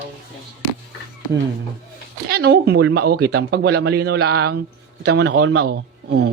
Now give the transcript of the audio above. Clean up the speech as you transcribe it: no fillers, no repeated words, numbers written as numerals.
Ayan oh, mulma oh, kita mo. Pag wala malinaw lang. Kita mo na hulma oh. Oh.